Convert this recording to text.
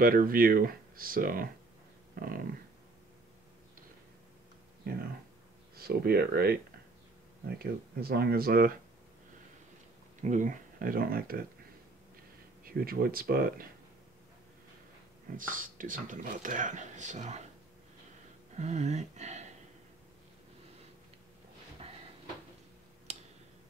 Better view. So, you know, so be it, right? Like, as long as, ooh, I don't like that huge white spot. Let's do something about that. So, alright.